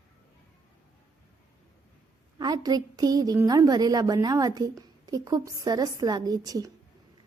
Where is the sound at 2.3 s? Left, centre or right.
Centre.